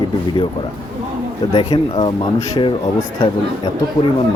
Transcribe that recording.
একটু ভিডিও করা। তো দেখেন মানুষের অবস্থা এবং এত পরিমাণ।